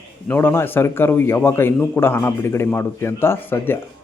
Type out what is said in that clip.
ನೋಡೋಣ, ಸರ್ಕಾರವು ಯಾವಾಗ ಇನ್ನೂ ಕೂಡ ಹಣ ಬಿಡುಗಡೆ ಮಾಡುತ್ತೆ ಅಂತ. ಸದ್ಯ.